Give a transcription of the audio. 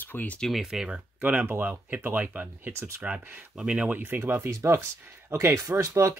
Please do me a favor. Go down below, hit the like button, hit subscribe. Let me know what you think about these books. Okay, first book.